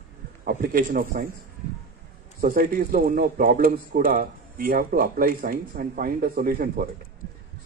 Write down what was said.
Application of science. సొసైటీస్లో ఉన్న problems కూడా we have to apply science and find a solution for it.